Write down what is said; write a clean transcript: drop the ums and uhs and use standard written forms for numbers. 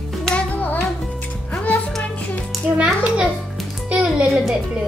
Well, I'm just going to choose. Your mouth is just still a little bit blue.